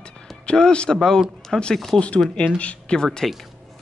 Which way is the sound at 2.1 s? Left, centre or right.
Centre.